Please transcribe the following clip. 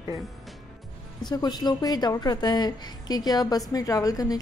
अच्छा, कुछ लोगों को ये डाउट रहता है कि क्या बस में ट्रैवल करने।